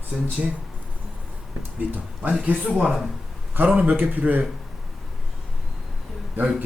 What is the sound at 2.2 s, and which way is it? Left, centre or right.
Speech, right.